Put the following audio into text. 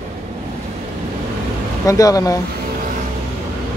关掉了吗？